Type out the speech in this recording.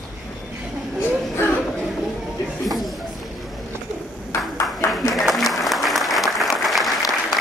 Thank you very much.